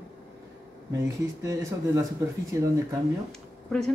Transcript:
Me dijiste eso de la superficie, ¿dónde cambio? Presión.